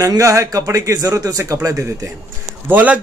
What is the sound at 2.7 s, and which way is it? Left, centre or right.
Speech, centre.